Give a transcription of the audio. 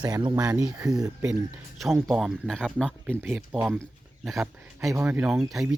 สนลงมานี่คือเป็นช่องปลอมนะครับเนาะเป็นเพจปลอมนะครับ ให้พ่อแม่พี่น้องใช้วิ